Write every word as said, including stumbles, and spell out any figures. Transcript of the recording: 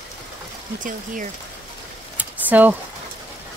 Until here. So,